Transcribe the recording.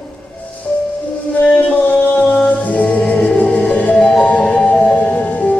Me mate.